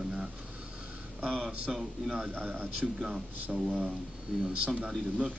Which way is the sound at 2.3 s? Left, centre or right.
Right.